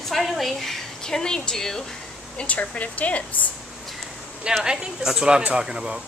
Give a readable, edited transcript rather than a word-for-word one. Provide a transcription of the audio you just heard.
Finally, can they do interpretive dance? Now, I think this is That's what I'm talking about.